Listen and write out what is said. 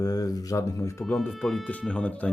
żadnych moich poglądów politycznych, one tutaj